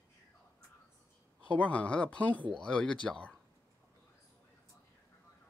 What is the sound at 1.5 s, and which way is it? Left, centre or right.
Speech, centre.